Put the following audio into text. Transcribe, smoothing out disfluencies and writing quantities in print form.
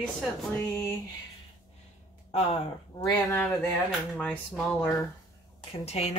Recently ran out of that in my smaller container.